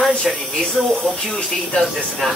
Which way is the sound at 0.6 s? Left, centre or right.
Left.